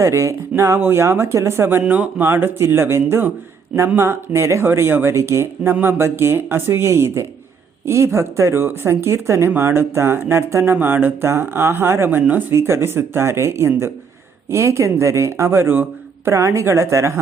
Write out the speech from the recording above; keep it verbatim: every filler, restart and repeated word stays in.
ಆದರೆ ನಾವು ಯಾವ ಕೆಲಸವನ್ನೂ ಮಾಡುತ್ತಿಲ್ಲವೆಂದು ನಮ್ಮ ನೆರೆಹೊರೆಯವರಿಗೆ ನಮ್ಮ ಬಗ್ಗೆ ಅಸೂಯೆಯಿದೆ. ಈ ಭಕ್ತರು ಸಂಕೀರ್ತನೆ ಮಾಡುತ್ತಾ, ನರ್ತನ ಮಾಡುತ್ತಾ ಆಹಾರವನ್ನು ಸ್ವೀಕರಿಸುತ್ತಾರೆ ಎಂದು. ಏಕೆಂದರೆ ಅವರು ಪ್ರಾಣಿಗಳ ತರಹ.